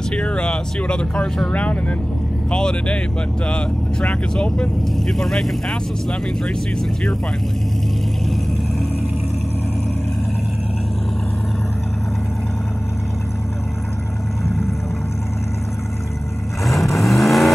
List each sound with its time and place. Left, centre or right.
0.1 s speech: centre
5.0 s speech: centre
16.6 s vehicle: centre